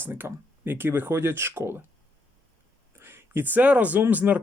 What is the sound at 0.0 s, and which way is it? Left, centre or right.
Speech, right.